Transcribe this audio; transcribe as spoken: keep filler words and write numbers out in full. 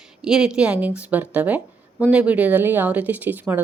ಈ ರೀತಿ ಹ್ಯಾಂಗಿಂಗ್ಸ್ ಬರ್ತವೆ. ಮುಂದೆ ವಿಡಿಯೋದಲ್ಲಿ ಯಾವ ರೀತಿ ಸ್ಟಿಚ್ ಮಾಡೋದು.